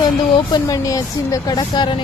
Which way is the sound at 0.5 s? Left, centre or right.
Left.